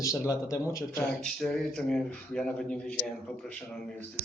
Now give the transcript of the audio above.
4 lata temu, czy wcześniej? Tak, 4 to mnie, ja nawet nie wiedziałem, poproszono mnie z